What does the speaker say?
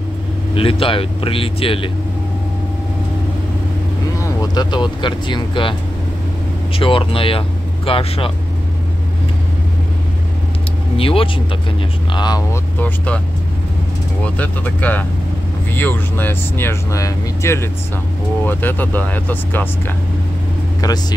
Летают, прилетели. Ну, вот эта вот картинка. Черная каша. Не очень-то, конечно, а вот то, что вот это такая вьюжная снежная метелица. Вот это да, это сказка. Красиво.